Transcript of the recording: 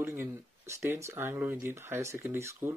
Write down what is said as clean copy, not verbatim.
In Stanes Anglo-Indian Higher Secondary School.